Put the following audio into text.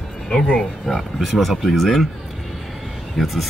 Logo. Ja, ein bisschen was habt ihr gesehen. Jetzt ist